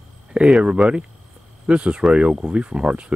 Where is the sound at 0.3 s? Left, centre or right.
Centre.